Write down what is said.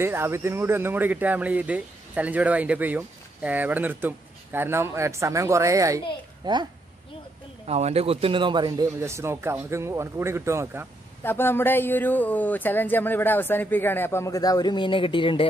ആബിത്തിനും കൂടി ഒന്നും കൂടി കിട്ടിയാൽ നമ്മൾ ഇത് ചലഞ്ച് ഇവിടെ വൈൻഡപ്പ് ചെയ്യും, ഇവിടെ നിർത്തും. കാരണം സമയം കുറേ ആയി. അവന്റെ കൊത്തുണ്ടെന്നോ പറയുന്നുണ്ട്. ജസ്റ്റ് നോക്കാം, ഉനക്ക് കൂടി കിട്ടുമോ നോക്കാം. അപ്പൊ നമ്മുടെ ഈ ഒരു ചലഞ്ച് നമ്മൾ ഇവിടെ അവസാനിപ്പിക്കുകയാണ്. അപ്പൊ നമുക്ക് ഇതാ ഒരു മീനെ കിട്ടിയിട്ടുണ്ട്.